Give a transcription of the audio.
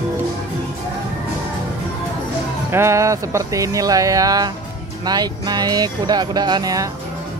Ya, seperti inilah ya, naik-naik kuda-kudaan ya.